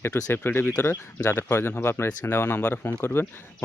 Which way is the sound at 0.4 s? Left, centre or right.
Left.